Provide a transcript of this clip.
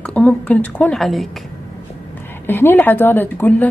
وممكن تكون عليك. هني العدالة تقول لك.